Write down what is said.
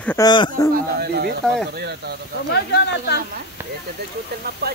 Vivita, ¿Cómo es, Jonathan? Este es del chute el mapache.